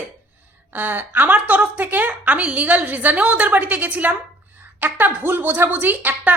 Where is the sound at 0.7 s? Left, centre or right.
Right.